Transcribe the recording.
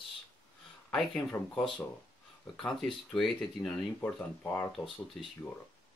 I came from Kosovo, a country situated in an important part of Southeast Europe.